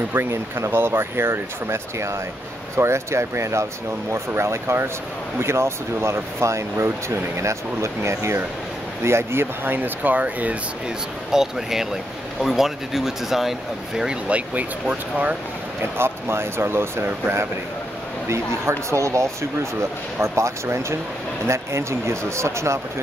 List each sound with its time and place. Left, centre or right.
0.1 s speech: right
11.3 s speech: centre
14.2 s speech: right
15.8 s speech: right